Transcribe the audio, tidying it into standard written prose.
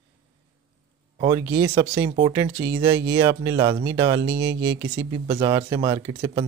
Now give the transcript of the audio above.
और ये सबसे इम्पोर्टेंट चीज़ है, ये आपने लाजमी डालनी है। ये किसी भी बाज़ार से, मार्केट से।